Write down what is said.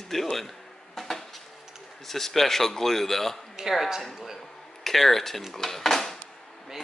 Doing? It's a special glue, though. Keratin glue. Keratin glue. Made